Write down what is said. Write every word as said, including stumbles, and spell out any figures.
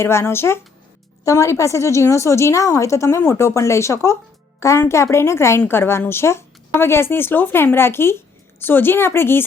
ઉમેરવાનો છે. તમારી પાસે જો ઝીણો સોજી ના હોય તો તમે મોટો પણ લઈ શકો, કારણ કે આપણે એને ગ્રાઇન્ડ કરવાનું છે. હવે ગેસની સ્લો ફ્લેમ રાખી સોજીને આપણે ઘી.